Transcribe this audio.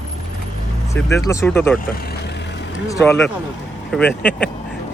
सिद्धेशला सूट होतं वाटतं स्ट्रॉलर.